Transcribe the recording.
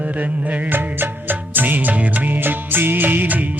നീർമിഴിപ്പീലി.